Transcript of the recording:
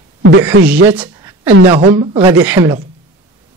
بحجة أنهم غادي يحملوا.